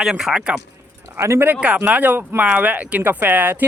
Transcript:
ยันขากลับ อันนี้ไม่ได้กลับนะ จะมาแวะกินกาแฟที่